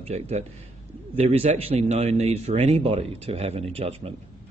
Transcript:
That there is actually no need for anybody to have any judgment.